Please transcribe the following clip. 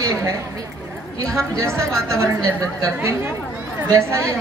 ये है कि हम जैसा वातावरण निर्मित करते हैं वैसा ही।